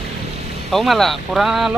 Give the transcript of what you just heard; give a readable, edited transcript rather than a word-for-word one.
అవు మళ్ళా పురాణాలు.